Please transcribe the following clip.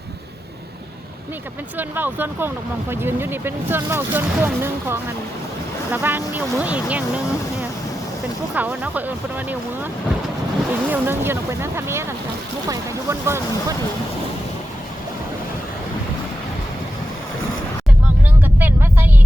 นี่ก็เป็นส่วนเว้าส่วนโค้งดอกหมองข่อยยืนอยู่นี่เป็นส่วนเว้าส่วนโค้งหนึ่งของอัน ระหว่างนิ้วมืออีกแง่งหนึ่งเนี่ยเป็นภูเขาเนาะข่อยเอิ้นเพิ่นว่านิ้วมือ อีกนิ้วหนึ่งยื่นออกไปทางทะเลนั่นจ้ะหมู่ข่อยก็อยู่บนเบิ่งพอดี จากหมองหนึงก็เต้นมาใส่อีก